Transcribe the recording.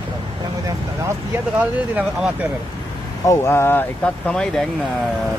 දැන් ඔය දවස් කීයක්ද කාලය දීලා තියෙන අමාත්‍යවරයාට? ඔව්, එකක් තමයි දැන්.